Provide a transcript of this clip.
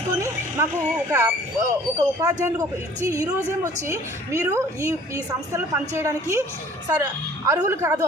మాకు ఒక ఉపాధ్యాయునికి ఇచ్చి ఈ రోజేమొచ్చి మీరు ఈ సంస్థలో పనిచేయడానికి సరే అర్హులు కాదు.